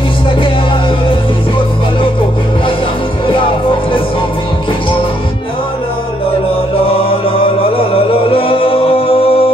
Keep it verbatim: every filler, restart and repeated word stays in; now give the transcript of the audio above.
מסתכל, אני הולך לזכות בלוטו, רק למות ולהפוך לזומבי עם קימונו. לא, לא, לא, לא, לא, לא, לא, לא, לא, לא.